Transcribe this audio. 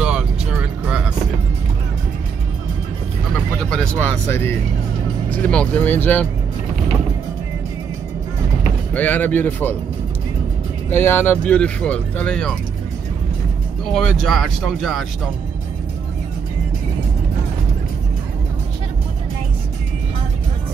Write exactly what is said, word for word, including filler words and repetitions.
Dog, Charing Cross. Yeah. I'm gonna put up on this one side here. See the mountain range there? Guyana beautiful. Guyana beautiful. Telling you. Don't worry, Georgetown, Georgetown. Should have put a nice Hollywood.